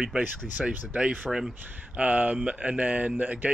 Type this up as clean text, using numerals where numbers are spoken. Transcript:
Basically saves the day for him. And then